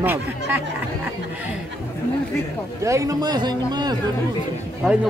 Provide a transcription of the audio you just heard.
Muy rico. Ahí nomás, ahí nomás. Ahí.